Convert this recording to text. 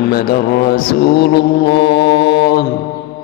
رسول الله.